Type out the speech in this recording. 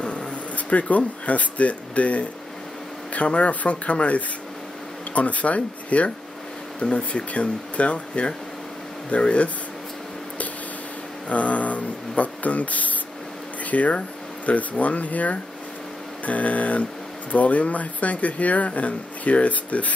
It's pretty cool. Has the camera, front camera is on the side here. Don't know if you can tell here. There it is. Buttons here. There's one here, and volume I think here, and here is this.